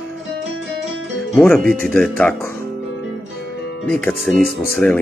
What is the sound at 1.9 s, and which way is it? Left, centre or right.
Speech, centre.